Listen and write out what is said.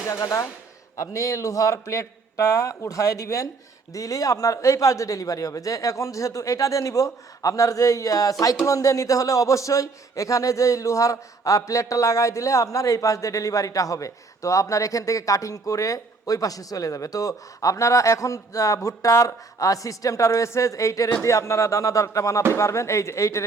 জায়গাটা আপনি লোহার প্লেটটা উঠায় দিবেন, দিলেই আপনার এই পাশ দিয়ে ডেলিভারি হবে। যে এখন যেহেতু এটা দিয়ে নিব, আপনার যে সাইক্লোন দিয়ে নিতে হলে অবশ্যই এখানে যে লোহার প্লেটটা লাগাই দিলে আপনার এই পাশ দিয়ে ডেলিভারিটা হবে। তো আপনার এখান থেকে কাটিং করে ওই পাশে চলে যাবে। তো আপনারা এখন ভুট্টার সিস্টেমটা রয়েছে, এই ট্রে দিয়ে আপনারা দানাদারটা বানাতে পারবেন। এই যে এই ট্রে।